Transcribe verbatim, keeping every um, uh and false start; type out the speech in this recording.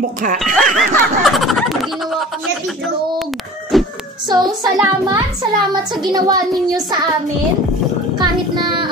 Mukha. Ginawa kami itlog. So, salamat. Salamat sa ginawa ninyo sa amin. Kahit na.